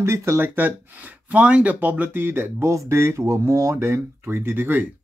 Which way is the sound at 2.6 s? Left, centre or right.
Right.